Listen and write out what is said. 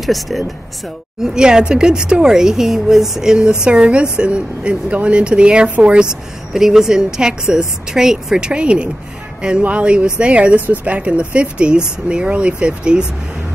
Interested. So, yeah, it's a good story. He was in the service and going into the Air Force, but he was in Texas for training. And while he was there, this was back in the 50s, in the early 50s,